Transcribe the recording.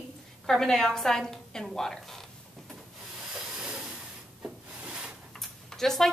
Carbon dioxide and water. Just like